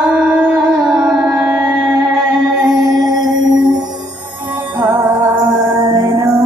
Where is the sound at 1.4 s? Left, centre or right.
Centre.